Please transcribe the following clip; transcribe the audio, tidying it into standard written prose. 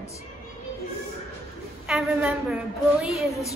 And remember, a bully is a